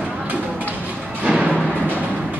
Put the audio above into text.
(no speech)